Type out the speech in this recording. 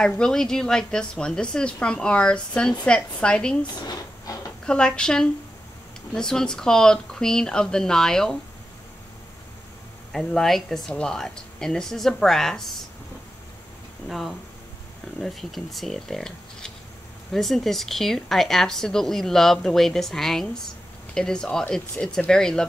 I really do like this one. This is from our Sunset Sightings collection. This one's called Queen of the Nile. I like this a lot. And this is a brass. No, I don't know if you can see it there. But isn't this cute? I absolutely love the way this hangs. It is all, it's a very lovely.